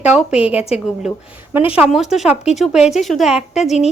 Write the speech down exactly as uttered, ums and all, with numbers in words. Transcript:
এটাও পেয়ে গেছে গুবলু। মানে সমস্ত সব কিছু পেয়েছে, শুধু একটা জিনিস।